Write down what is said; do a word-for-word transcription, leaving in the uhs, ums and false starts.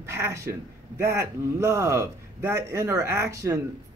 Passion, that love, that interaction.